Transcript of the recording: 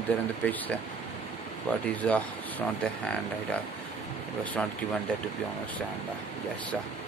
There on the pitch, but it's not the hand. It was not given that, to be honest. And yes.